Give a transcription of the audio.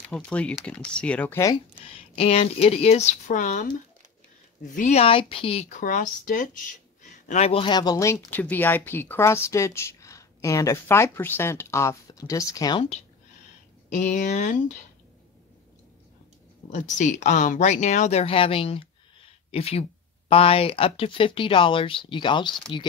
Hopefully you can see it okay. And it is from VIP Cross Stitch. And I will have a link to VIP Cross Stitch and a 5% off discount. And let's see. Right now they're having, if you buy up to $50, you